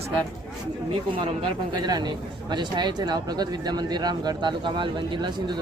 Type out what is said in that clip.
नमस्कार, मी कुमार ओमकार पंकज राणे. माझ्या शाळेचे नाव प्रगत विद्या मंदिर, रामगड, तालुका मालवण, जिल्हा सिंधुदुर्ग.